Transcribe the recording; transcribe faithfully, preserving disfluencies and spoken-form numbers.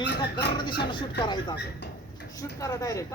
गर्र दिशानं shoot करायचं असं shoot करा डायरेक्ट.